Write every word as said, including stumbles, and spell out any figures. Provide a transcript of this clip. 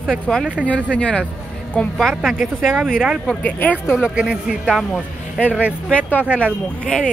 Sexuales, señores y señoras. Compartan, que esto se haga viral, porque esto es lo que necesitamos. El respeto hacia las mujeres.